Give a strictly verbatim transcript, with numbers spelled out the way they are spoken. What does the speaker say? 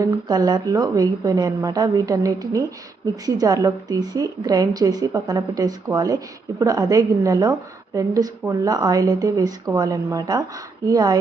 కలర్లో వేగిపోయినాయి అనమాట. వీటన్నిటిని మిక్సీ జార్లోకి తీసి గ్రైండ్ చేసి పక్కన పెట్టేసుకోవాలి. ఇప్పుడు అదే గిన్నెలో రెండు స్పూన్ల ఆయిల్ అయితే వేసుకోవాలన్నమాట. ఈ ఆయిల్.